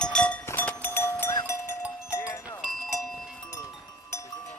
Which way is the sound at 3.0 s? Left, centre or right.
Centre.